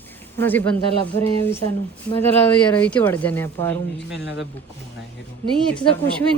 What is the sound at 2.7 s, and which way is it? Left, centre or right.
Speech, centre.